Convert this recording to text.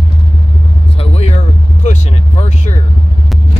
So we are pushing it for sure.